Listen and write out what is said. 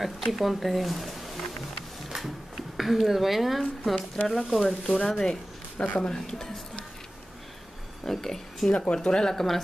Aquí ponte, digo. Les voy a mostrar la cobertura de la cámara. Quita esto. Ok, la cobertura de la cámara.